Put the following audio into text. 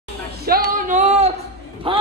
Seo not!